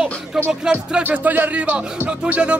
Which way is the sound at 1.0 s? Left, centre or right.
Right.